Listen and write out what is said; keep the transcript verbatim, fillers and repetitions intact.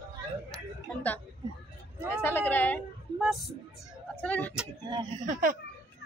ममता, कैसा लग रहा है? मस्त। अच्छा लग रहा है।